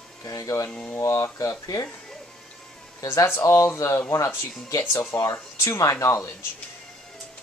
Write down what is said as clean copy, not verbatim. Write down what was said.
Gonna go ahead and walk up here, because that's all the 1-ups you can get so far, to my knowledge.